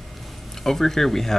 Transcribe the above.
Over here we have